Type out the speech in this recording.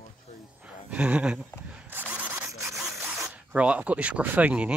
Right, I've got this graphene in